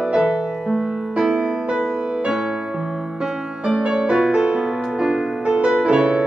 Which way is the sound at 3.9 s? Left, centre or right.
Centre.